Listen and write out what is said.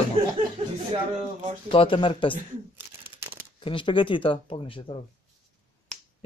Toate merg peste. Când ești pregătită, pocnește, te rog.